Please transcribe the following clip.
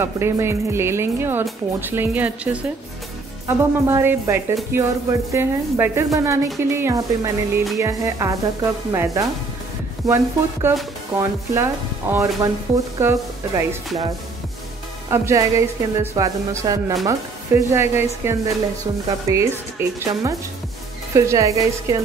कपड़े में इन्हें ले लेंगे और पोंछ लेंगे अच्छे से। अब हम हमारे बैटर की ओर बढ़ते हैं। बैटर बनाने के लिए यहाँ पे मैंने ले लिया है आधा कप मैदा, 1/4 कप कॉर्नफ्लावर और 1/4 cup rice flour. अब जाएगा इसके अंदर स्वाद अनुसार नमक, फिर जाएगा इसके अंदर लहसुन का पेस्ट 1 चम्मच, फिर जाएगा इसके अंदर।